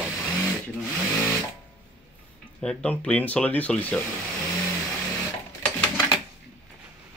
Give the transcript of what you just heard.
বেছি নহয়। একদম প্লেইন চলেদি চলিছে আৰু।